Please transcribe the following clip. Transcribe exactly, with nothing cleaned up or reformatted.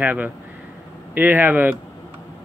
Have a, it did have a.